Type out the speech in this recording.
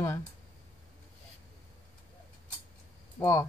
Wah.